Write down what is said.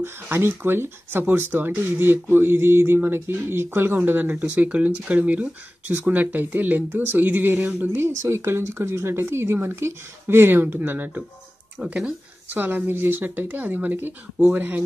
Unequal సపోర్ట్స్తో, అంటే ఇది ఎక్కువ, ఇది మనకి ఈక్వల్గా ఉండదు అన్నట్టు. సో ఇక్కడ నుంచి ఇక్కడ మీరు చూసుకున్నట్టయితే లెంత్, సో ఇది వేరే ఉంటుంది. సో ఇక్కడ నుంచి ఇక్కడ చూసినట్టయితే ఇది మనకి వేరే ఉంటుంది అన్నట్టు. ఓకేనా? సో అలా మీరు చేసినట్టయితే అది మనకి ఓవర్ హ్యాంగ్.